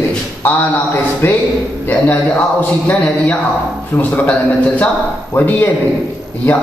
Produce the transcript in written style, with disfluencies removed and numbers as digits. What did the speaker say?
A ناقص B، لأن هذه A أس 2، هذه هي A في المسبقة العامة الثالثة، وهذه هي B، هي.